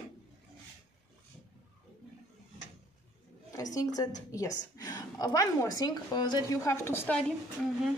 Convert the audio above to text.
I think that, yes. One more thing that you have to study.